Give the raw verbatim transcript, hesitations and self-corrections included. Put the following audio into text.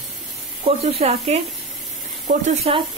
কচু শাকে কচু শাক।